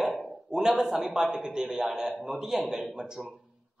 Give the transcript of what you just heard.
உணவு சமிபாட்டுக்கு தேவையான நொதியங்கள் மற்றும்